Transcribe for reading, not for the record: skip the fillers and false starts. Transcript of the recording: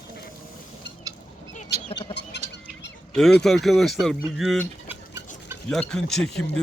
Evet arkadaşlar, bugün yakın çekimde.